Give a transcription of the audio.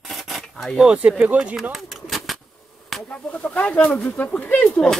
Aí ô, você pegou de novo? Daqui a pouco eu tô carregando, viu? Por que é isso?